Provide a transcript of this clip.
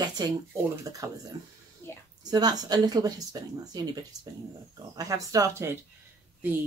Getting all of the colours in. Yeah. So that's a little bit of spinning. That's the only bit of spinning that I've got. I have started the